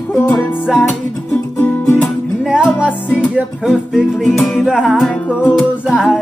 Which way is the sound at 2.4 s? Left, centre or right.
Centre.